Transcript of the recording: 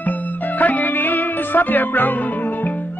ခိုင်လီလီ စပြပြောင်း